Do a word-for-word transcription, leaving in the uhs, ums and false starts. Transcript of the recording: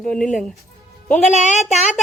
நில்லுங்க. உங்களை தாத்தா.